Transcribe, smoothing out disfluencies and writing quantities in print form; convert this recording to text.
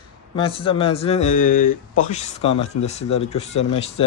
Mən sizə mənzilin baxış istiqamətində sizlərə göstərmək istəyirəm.